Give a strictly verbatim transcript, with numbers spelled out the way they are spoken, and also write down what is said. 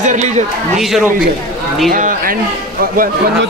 Leisure. Leisure O P. Leisure. And one, one more.